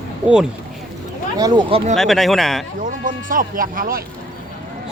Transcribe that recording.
โอ้นี่ แม่ลูกครับแม่ ไรเป็นไดหัวหน้า เดี๋ยวน้ำบนเศร้าเปียก500